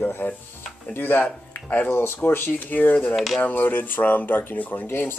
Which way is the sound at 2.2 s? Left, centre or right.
Left.